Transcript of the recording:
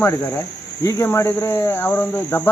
ಮಾಡಿದ್ದಾರೆ. ಹೀಗೆ ಮಾಡಿದರೆ ಅವರೊಂದು ದಬ್ಬ.